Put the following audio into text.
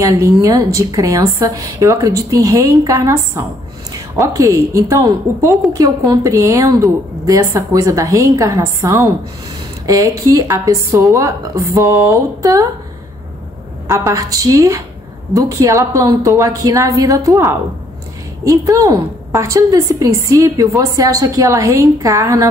Linha de crença, eu acredito em reencarnação. Ok, então o pouco que eu compreendo dessa coisa da reencarnação é que a pessoa volta a partir do que ela plantou aqui na vida atual. Então, partindo desse princípio, você acha que ela reencarna